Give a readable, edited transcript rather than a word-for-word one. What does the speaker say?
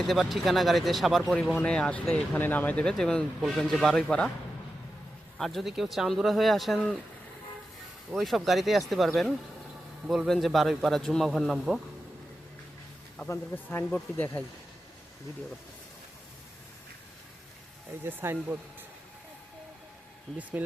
দেবার ঠিকানা গাড়িতে সাভার পরিবহনে আসলে এখানে নামাই দেবে, যেমন বলবেন যে বারুইপাড়া। আর যদি কেউ চান্দুরা হয়ে আসেন ওই সব গাড়িতেই আসতে পারবেন, বলবেন যে বারুইপাড়া জুম্মা ঘর নামবো। আপনাদেরকে সাইনবোর্ডটি দেখাই ভিডিও করতে। এই যে সাইনবোর্ড, বিসমিল্লাহ।